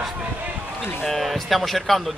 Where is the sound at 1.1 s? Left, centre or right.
Centre.